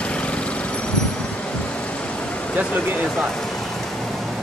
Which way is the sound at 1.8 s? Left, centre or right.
Centre.